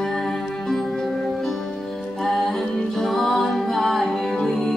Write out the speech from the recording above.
And on my